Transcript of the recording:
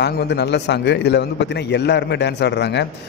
Song வந்து நல்ல song. இதில் வந்து பார்த்தீங்கன்னா எல்லாருமே டான்ஸ் ஆடுறாங்க.